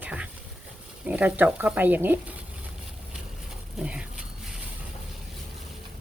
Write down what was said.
ค่ะ นี่เราเจาะเข้าไปอย่างนี้ นี่ค่ะ